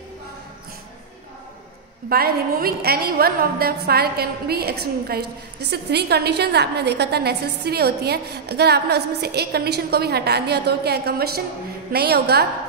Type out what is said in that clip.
By removing any one of them fire can be extinguished. जैसे three conditions आपने देखा था नेसेसरी होती हैं, अगर आपने उसमें से एक कंडीशन को भी हटा दिया तो क्या है, कंबशन नहीं होगा।